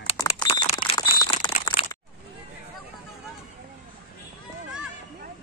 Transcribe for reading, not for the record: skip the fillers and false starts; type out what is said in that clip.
(no speech)